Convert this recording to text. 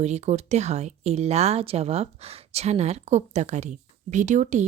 তৈরি করতে হয় এই লাজবাব ছানার কোপ্তাকারি। ভিডিওটি।